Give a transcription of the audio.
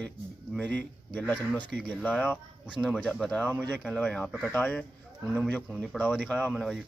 मेरी गेला चल में उसकी गेला आया, उसने बताया मुझे, कहने लगा यहाँ पे कटा है। उन्होंने मुझे खून भी पड़ा हुआ दिखाया। मैंने कहा जी।